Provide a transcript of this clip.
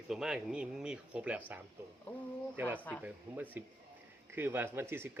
ตัวมากมีครบแล้วสามตัว โอ้ แต่ว่า ค่ะ สิไปมันสิคือว่าวันที่19